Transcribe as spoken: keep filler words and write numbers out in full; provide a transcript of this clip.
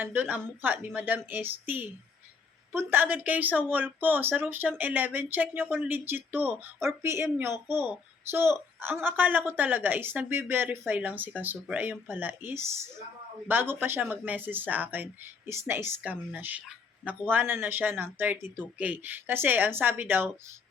Nandun ang mukha ni Madam S T. Punta agad kayo sa wall ko, sa Rosiam eleven, check nyo kung legit to, or P M nyo ko. So, ang akala ko talaga is nagbe-verify lang si Kasuper. Ayun pala is, bago pa siya mag-message sa akin, is na-scam na siya. Nakuha na na siya ng thirty-two K. Kasi ang sabi daw,